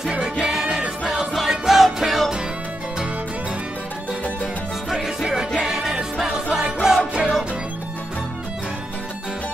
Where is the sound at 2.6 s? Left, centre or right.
Right.